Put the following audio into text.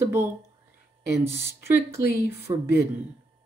And strictly forbidden.